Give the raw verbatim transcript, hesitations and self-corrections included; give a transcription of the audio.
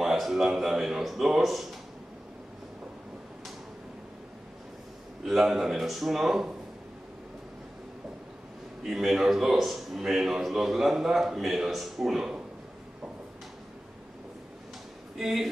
Más lambda menos dos, lambda menos uno y menos dos menos dos lambda menos uno. Y